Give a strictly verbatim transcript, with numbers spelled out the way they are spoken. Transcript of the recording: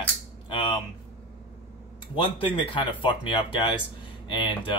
Um, one thing that kind of fucked me up, guys, and uh,